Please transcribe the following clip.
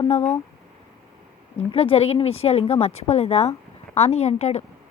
ఉన్నావు? ఇంట్లో జరిగిన విషయాలు ఇంకా మర్చిపోలేదా అని అంటాడు.